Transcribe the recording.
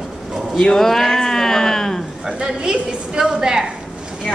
You Wow. The leaf is still there.